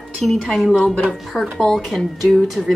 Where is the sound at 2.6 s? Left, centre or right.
Centre.